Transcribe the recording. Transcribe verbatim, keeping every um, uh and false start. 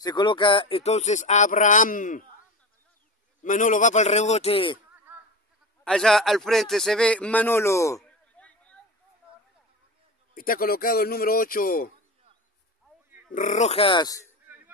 Se coloca entonces Abraham. Manolo va para el rebote. Allá al frente se ve Manolo. Está colocado el número ocho. Rojas.